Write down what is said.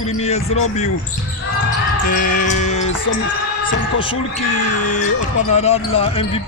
Mi je zrobił. Są koszulki od pana Radla MVP.